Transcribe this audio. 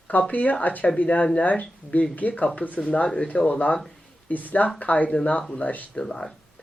Kapıyı açabilenler bilgi kapısından öte olan ıslah kaydına ulaştılar.